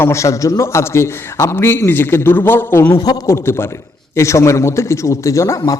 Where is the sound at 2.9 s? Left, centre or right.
Left.